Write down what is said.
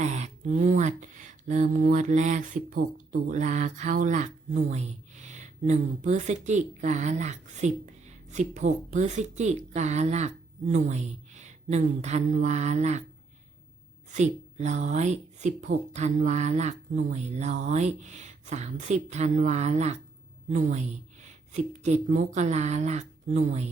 8 งวด เริ่มงวดแรก 16 ตุลาเข้าหลักหน่วย 1 พฤศจิกาหลัก 10 16 พฤศจิกาหลักหน่วย 1 ธันวาหลัก 10 ร้อย 16 ธันวาหลักหน่วยร้อย 30 ธันวาหลักหน่วย 17 มกราหลักหน่วย